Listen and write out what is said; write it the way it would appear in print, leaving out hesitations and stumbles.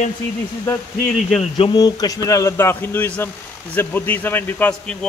Can see this is the three regions: Jammu, Kashmir and Ladakh. Hinduism is a Buddhism, and because king.